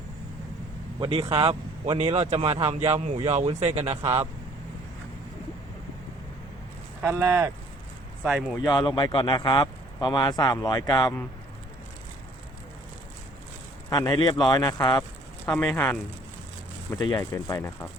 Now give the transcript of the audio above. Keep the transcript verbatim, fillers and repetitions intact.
สวัสดีครับ วันนี้เราจะมาทำยำหมูยอวุ้นเส้นกันนะครับ ขั้นแรกใส่หมูยอลงไปก่อนนะครับ ประมาณ สามร้อย กรัม หั่นให้เรียบร้อยนะครับ ถ้าไม่หั่นมันจะใหญ่เกินไปนะครับ